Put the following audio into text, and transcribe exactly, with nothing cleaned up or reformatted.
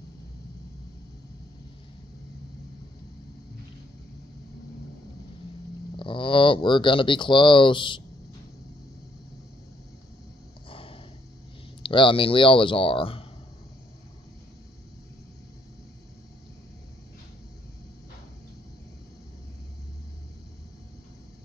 Oh, we're gonna be close. Well, I mean, we always are.